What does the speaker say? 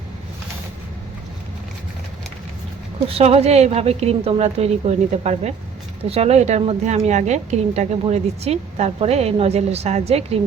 খুব সহজে এইভাবে ক্রিম তোমরা তৈরি করে নিতে পারবে। তো চলো এটার মধ্যে আমি আগে ক্রিমটাকে ভরে দিচ্ছি, তারপরে এই নজেলের সাহায্যে ক্রিম।